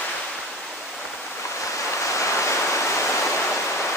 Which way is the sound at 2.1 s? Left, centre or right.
Left.